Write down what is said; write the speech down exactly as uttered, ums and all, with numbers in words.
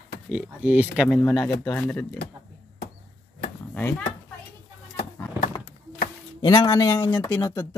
I- I-scamin mo na agad two hundred eh. Okay. Inang ano yung inyong tinutudtod?